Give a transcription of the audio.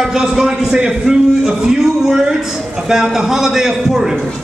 Just going to say a few words about the holiday of Purim.